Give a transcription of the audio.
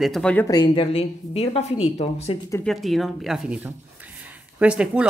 Detto voglio prenderli. Birba finito, sentite il piattino? Ha finito. Queste culotte.